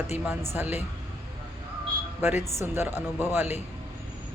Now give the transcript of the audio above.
गतिमान झाले. बरेच सुंदर अनुभव आले.